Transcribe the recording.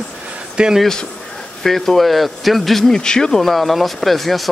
Tendo isso feito, tendo desmentido na nossa presença.